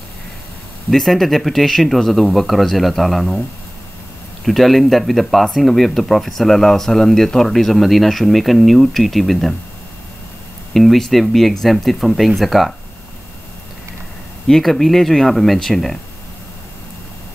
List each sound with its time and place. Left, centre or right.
0.8 s speech: centre
4.5 s speech: centre
10.7 s speech: centre
14.5 s speech: centre